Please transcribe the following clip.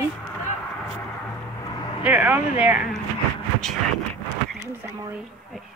They're over there. She's right there. Her name's Emily.